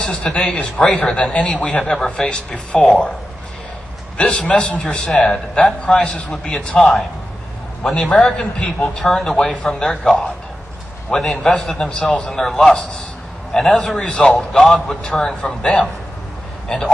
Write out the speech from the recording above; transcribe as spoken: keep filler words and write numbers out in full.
Today is greater than any we have ever faced before. This messenger said that crisis would be a time when the American people turned away from their God, when they invested themselves in their lusts, and as a result, God would turn from them. And